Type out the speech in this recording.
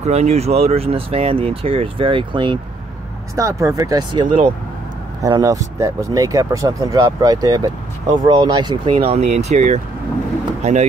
Unusual odors in this van. The interior is very clean. It's not perfect. I see a little, I don't know if that was makeup or something dropped right there, but overall nice and clean on the interior. I know.